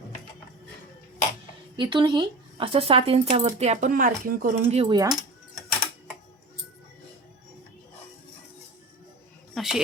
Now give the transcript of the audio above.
इथूनही असं 7 इंचावरती आपण मार्किंग करून घेऊया. अशी.